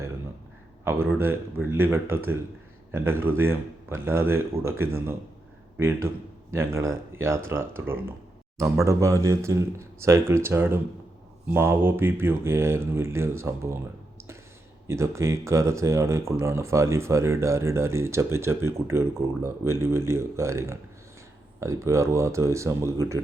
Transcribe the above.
ആയിരുന്നു. അവരുടെ വെള്ളിവെട്ടത്തിൽ എന്റെ ഹൃദയം വല്ലാതെ ഉടക്കി നിന്നു. വീണ്ടും ഞങ്ങൾ യാത്ര തുടർന്നു. നമ്മുടെ ബാല്യത്തിൽ സൈക്കിൾ ചാടും മാവോ പീപ്പിയൊക്കെയായിരുന്നു വലിയ സംഭവങ്ങൾ. ഇതൊക്കെ ഇക്കാലത്തെ ആളുകൾക്കുള്ളതാണ്. ഫാലി ഫാലി ഡാലി ഡാലി ചപ്പി ചപ്പി കുട്ടികൾക്കുള്ള വലിയ വലിയ കാര്യങ്ങൾ. അതിപ്പോൾ 60-ാമത്തെ വയസ്സ് നമുക്ക് കിട്ടി.